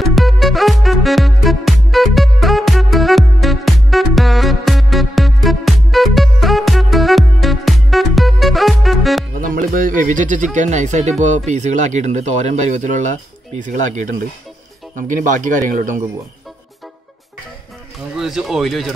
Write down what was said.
അപ്പോൾ നമ്മളിപ്പോൾ വേവിച്ച് വെച്ച ചിക്കൻ നൈസായിട്ട് ഇപ്പോൾ പീസുകളാക്കിയിട്ടുണ്ട്. തോരൻ പരുവത്തിലുള്ള പീസുകളാക്കിയിട്ടുണ്ട്. നമുക്കിനി ബാക്കി കാര്യങ്ങളിലോട്ട് നമുക്ക് പോവാം. നമുക്ക് കുറച്ച് ഓയിൽ വെച്ച്.